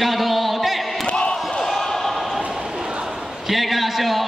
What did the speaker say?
ガードで左から足を。